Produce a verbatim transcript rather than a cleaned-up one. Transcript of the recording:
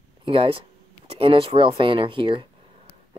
Hey guys, it's N S Railfanner here.